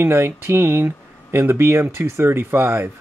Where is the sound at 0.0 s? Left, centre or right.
Right.